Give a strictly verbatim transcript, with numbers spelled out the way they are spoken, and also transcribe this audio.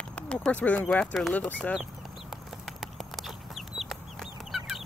Of course, we're gonna go after the little stuff.